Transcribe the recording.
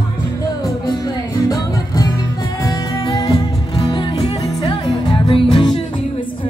Look and play, don't you think you play? But here to tell you every inch of you is perfect.